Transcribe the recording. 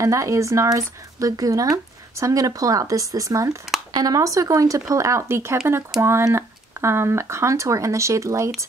And that is NARS Laguna. So I'm going to pull out this month. And I'm also going to pull out the Kevyn Aucoin contour in the shade Light.